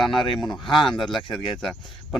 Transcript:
राहणार आहे म्हणून हा अंदाज लक्षात घ्यायचा. पण.